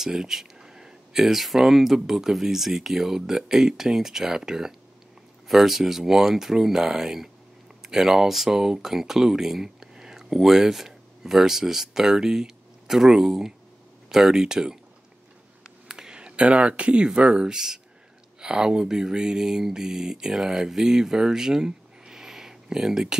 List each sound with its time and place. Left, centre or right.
0.0 s speech: centre
15.9 s speech: centre